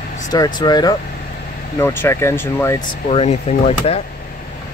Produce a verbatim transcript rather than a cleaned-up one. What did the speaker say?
Starts right up. No check engine lights or anything like that.